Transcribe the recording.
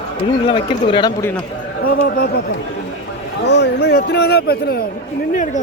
இவங்கெல்லாம் வைக்கிறதுக்கு ஒரு இடம் பிடிக்கணும். போ போ போ போ. ஓ, இது மாதிரி எத்தனை வந்தால் பிரச்சனை நின்று இருக்காங்க.